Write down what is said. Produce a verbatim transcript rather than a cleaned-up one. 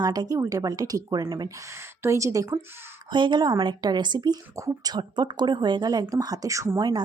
ভাঙাটাকে উল্টে পাল্টে ঠিক করে নেবেন। তো এই যে দেখুন, হয়ে গেল আমার একটা রেসিপি, খুব ঝটপট করে হয়ে গেল, একদম হাতে সময় না।